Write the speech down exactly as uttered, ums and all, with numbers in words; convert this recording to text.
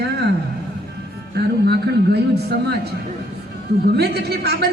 તારું માખણ ગયું જ સમજ. તું ગમે તેટલી પાબંદ.